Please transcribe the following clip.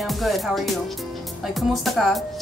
I'm good, how are you? Like, kumusta ka?